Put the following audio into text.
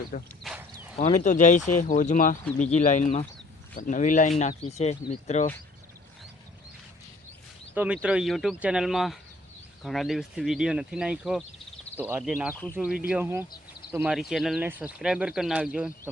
પાણી તો જાય છે હોજમાં, બીજી લાઈનમાં, પણ નવી લાઈન નાખી છે મિત્રો. તો મિત્રો, યુટ્યુબ ચેનલમાં ઘણા દિવસથી વિડીયો નથી નાખ્યો, તો આજે નાખું છું વિડીયો હું. તો મારી ચેનલને સબસ્ક્રાઈબર કરી નાખજો.